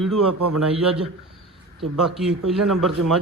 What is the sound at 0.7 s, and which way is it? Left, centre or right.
Speech, centre.